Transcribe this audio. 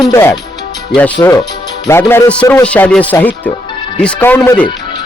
Bag यासह लागणारे सर्व शालेय साहित्य डिस्काउंटमध्ये.